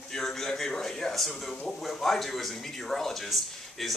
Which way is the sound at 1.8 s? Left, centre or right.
Centre.